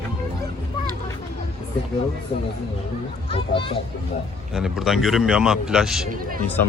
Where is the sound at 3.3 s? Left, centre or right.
Centre.